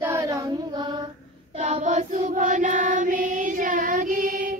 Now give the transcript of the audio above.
ତରଙ୍ଗ ତବ ଶୁଭ ନାମେ ଜାଗେ।